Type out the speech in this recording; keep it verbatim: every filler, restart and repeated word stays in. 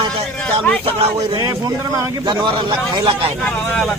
चालू सगळा वैरण, जनावरांना खायला काय नाही.